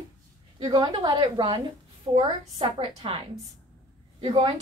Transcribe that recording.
You're going to let it run 4 separate times. You're going